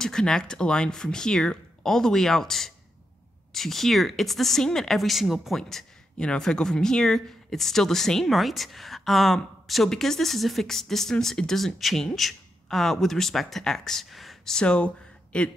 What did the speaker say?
To connect a line from here all the way out to here, it's the same at every single point. You know, if I go from here, it's still the same, right? So because this is a fixed distance, it doesn't change with respect to x. So it